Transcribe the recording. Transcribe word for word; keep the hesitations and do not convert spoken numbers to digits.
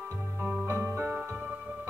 (no speech)